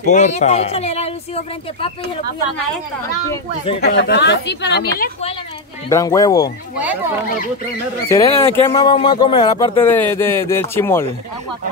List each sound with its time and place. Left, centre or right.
0.1 s speech: left
3.8 s a woman's voice: left
5.9 s speech: centre
8.1 s speech: centre